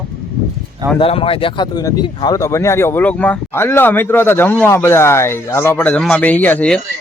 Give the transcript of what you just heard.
અંધારામાં કઈ દેખાતું નથી. હાલો તો બન્યા રહ્યો બ્લોગમાં. હાલો મિત્રો, તો જમવા બધા. હાલો, આપણે જમવા બેસી ગયા છીએ.